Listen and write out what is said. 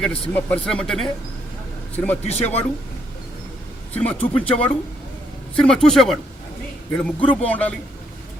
ఎందుకంటే సినిమా పరిశ్రమ అంటేనే సినిమా తీసేవాడు, సినిమా చూపించేవాడు, సినిమా చూసేవాడు, వీళ్ళు ముగ్గురు బాగుండాలి.